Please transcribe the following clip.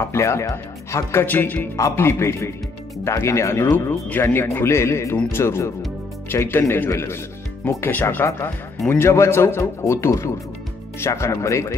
आपल्या हक्काची आपली पेढी, दागिने अनुरूप ज्यांनी खुलेल तुमचं रूप. चैतन्य ज्वेलर्स, मुख्य शाखा मुंजाबा चौक, ओतूर, शाखा नंबर 1.